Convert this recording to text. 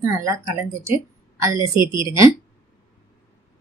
நல்லா கலந்துட்டு அதில் சேர்த்திடுங்க.